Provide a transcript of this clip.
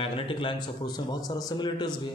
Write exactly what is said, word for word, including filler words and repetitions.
Magnetic lines of force में बहुत सारा सिमिलरिटीज भी है।